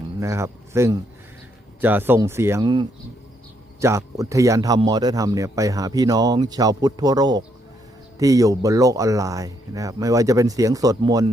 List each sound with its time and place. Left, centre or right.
0.2 s speech: centre